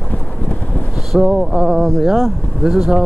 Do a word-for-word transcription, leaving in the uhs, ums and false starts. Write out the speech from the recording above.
So um, yeah, this is how.